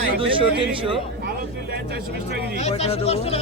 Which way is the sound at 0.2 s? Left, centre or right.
Right.